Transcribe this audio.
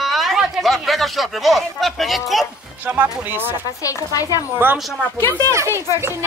Vai, pega a chave, pegou? Ah, peguei como? Chamar a polícia. Bora, paciência, paz e amor. Vamos chamar a polícia. Que você é assim, impertinente?